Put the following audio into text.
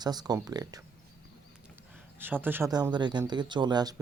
Complete. সাথে সাথে আমাদের এখান থেকে চলে আসবে।